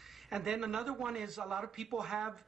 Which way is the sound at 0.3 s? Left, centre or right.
Centre.